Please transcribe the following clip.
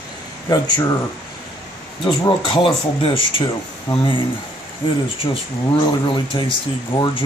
Got your just real colorful dish too. I mean, it is just really, really tasty, gorgeous.